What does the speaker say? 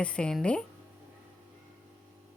చేసేయండి.